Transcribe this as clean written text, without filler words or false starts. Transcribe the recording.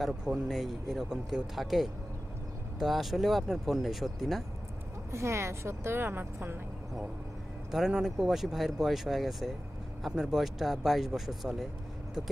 কারো ফোন নেই এরকম কেউ থাকে? তো আসলেও আপনার ফোন নেই, সত্যি না? হ্যাঁ, সত্যই আমার ফোন নাই। ও, ধরেন অনেক প্রবাসী ভাইয়ের বয়স হয়ে গেছে, আপনার বয়সটা 22 বছর চলে, তো।